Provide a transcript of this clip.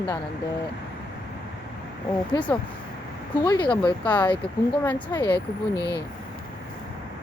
다는데 그래서 그 원리가 뭘까 이렇게 궁금한 차에 그분이.